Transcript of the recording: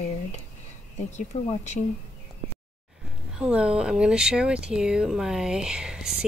Thank you for watching. Hello, I'm going to share with you my